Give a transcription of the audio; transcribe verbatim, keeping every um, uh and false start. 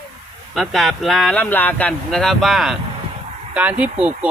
มากราบลาล่ำลากันนะครับว่าการที่ปลูกก